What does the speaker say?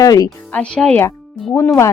अशा या गुणवान.